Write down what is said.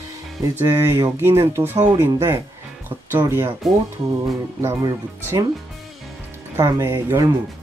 이제 여기는 또 서울인데 겉절이하고 돌나물 무침, 그 다음에 열무.